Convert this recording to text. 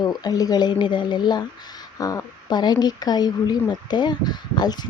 ಹಳ್ಳಿಗಳೇನಿದೆ ಅಲ್ಲೆಲ್ಲ ಪರಂಗಿಕಾಯಿ ಹುಳಿ ಮತ್ತು ಹಲ್ಸಿನ.